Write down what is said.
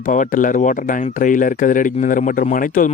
Power tiller, water tank, trailer, கதிரடிக்கும் இயந்திரம் மற்றும் அனைத்து.